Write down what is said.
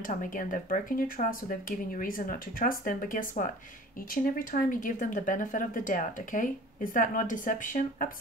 Time again, they've broken your trust or they've given you reason not to trust them. But guess what? Each and every time you give them the benefit of the doubt, okay? Is that not deception?